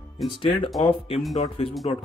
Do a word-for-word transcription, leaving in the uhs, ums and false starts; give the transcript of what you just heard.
Instead of m dot facebook dot com.